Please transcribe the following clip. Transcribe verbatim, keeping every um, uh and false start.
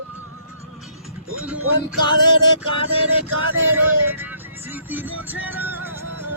মন কাঁদে রে, কাঁদে রে, কাঁদে রে। স্মৃতি মোছে না।